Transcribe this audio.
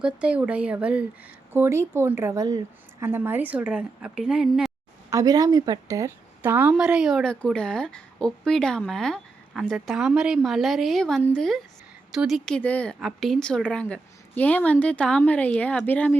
முகத்தை உடையவள், கொடி போன்றவள், அந்த மாதிரி சொல்கிறாங்க. அப்படின்னா என்ன? அபிராமி பட்டர் தாமரையோட கூட ஒப்பிடாமல் அந்த தாமரை மலரே வந்து துதிக்குது அப்படின்னு சொல்கிறாங்க. ஏன் வந்து தாமரையை அபிராமி